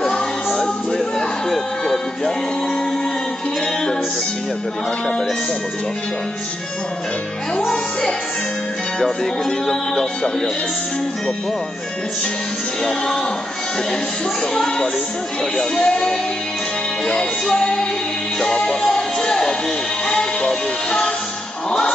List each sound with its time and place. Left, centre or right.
0.0 s music: centre
9.0 s speech: centre
12.8 s speech: centre
15.5 s speech: left
17.0 s music: centre
21.6 s music: left